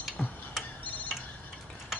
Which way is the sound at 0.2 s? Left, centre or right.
Centre.